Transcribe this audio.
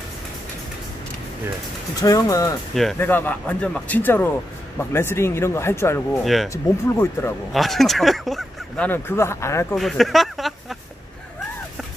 예. 저 형은 예. 내가 막 완전 막 진짜로 막 레슬링 이런 거 할 줄 알고 예. 지금 몸 풀고 있더라고. 아, 진짜요? 나는 그거 안 할 거거든.